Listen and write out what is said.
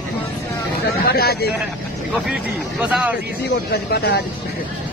Tutazipata aje? Iko fiti, iko sawa. Zigo tutazipata aje?